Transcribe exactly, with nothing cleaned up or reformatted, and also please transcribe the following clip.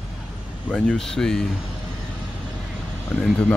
When you see an international